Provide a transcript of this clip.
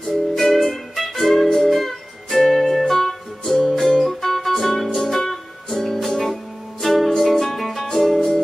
(no speech)